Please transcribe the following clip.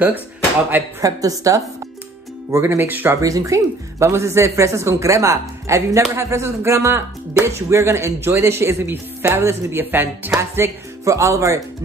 Cooks. I prepped the stuff. We're gonna make strawberries and cream. Vamos a hacer fresas con crema. If you've never had fresas con crema, bitch, we're gonna enjoy this shit. It's gonna be fabulous. It's gonna be a fantastic for all of our